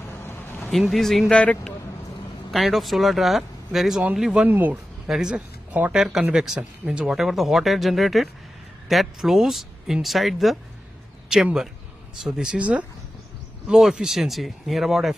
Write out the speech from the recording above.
In this indirect kind of solar dryer, there is only one mode, that is a hot air convection, means whatever the hot air generated, that flows inside the chamber. So this is a low efficiency, near about.